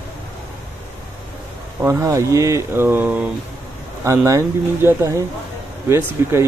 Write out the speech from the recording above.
और हाँ, ये ऑनलाइन भी मिल जाता है, वैसे भी कई।